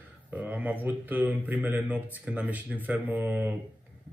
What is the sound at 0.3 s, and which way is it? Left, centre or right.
A man's voice, right.